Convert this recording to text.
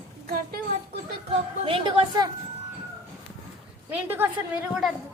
గట్టి పట్టుకుంటే కోపం. మీ ఇంటికి వస్తా, మీరు కూడా.